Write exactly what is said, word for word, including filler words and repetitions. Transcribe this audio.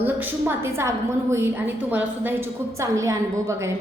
लक्ष्मी मातेचं आगमन होईल आणि तुम्हाला सुद्धा ह्याचे खूप चांगले अनुभव बघायला.